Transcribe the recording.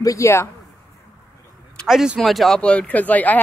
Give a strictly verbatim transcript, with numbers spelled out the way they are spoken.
But yeah, I just wanted to upload because like I.